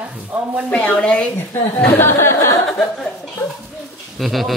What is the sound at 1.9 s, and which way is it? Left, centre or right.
Speech, left.